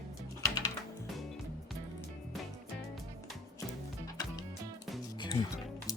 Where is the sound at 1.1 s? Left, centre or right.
Centre.